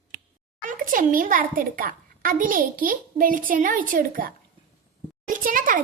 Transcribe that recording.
നമുക്ക് ചെമ്മീൻ വറുത്തെടുക്കാം. അതിലേക്ക് വെളിച്ചെണ്ണ ഒഴിച്ചു കൊടുക്കുക. വെളിച്ചെണ്ണ.